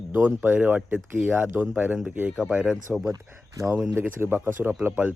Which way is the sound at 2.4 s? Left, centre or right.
Centre.